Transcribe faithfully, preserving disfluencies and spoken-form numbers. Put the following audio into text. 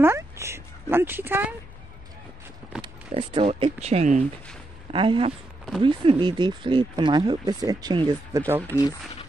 Lunch? Lunchy time? They're still itching. I have recently defleated them. I hope this itching is the doggies.